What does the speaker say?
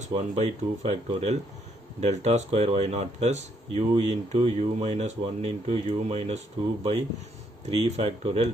1 by 2 factorial delta square y naught plus u into u minus 1 into u minus 2 by 3 factorial.